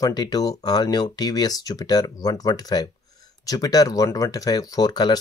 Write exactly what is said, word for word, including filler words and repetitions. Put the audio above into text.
Twenty two all new TVS Jupiter one twenty five Jupiter one twenty five four colours.